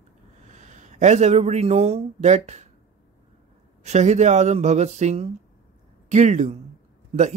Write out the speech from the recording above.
As everybody know that Shaheed Azam Bhagat Singh killed the